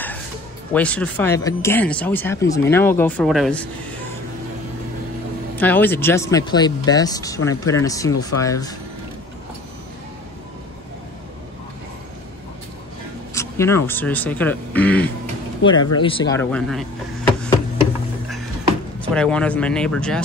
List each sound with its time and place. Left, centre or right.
0.7 s speech: centre
5.6 s speech: centre
13.3 s a sound: centre
13.8 s speech: centre
18.9 s speech: centre